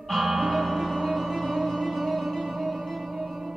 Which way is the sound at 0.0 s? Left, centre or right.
Centre.